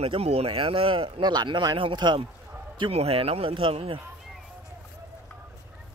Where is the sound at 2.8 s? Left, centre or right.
Right.